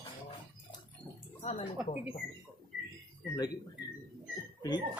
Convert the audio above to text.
Lagi.